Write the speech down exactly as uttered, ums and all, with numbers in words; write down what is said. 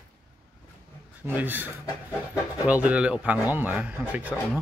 Somebody's welded a little panel on there and fixed that one up.